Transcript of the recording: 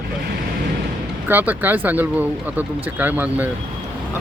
का आता काय सांगाल भाऊ, आता तुमचे काय मागणं आहे?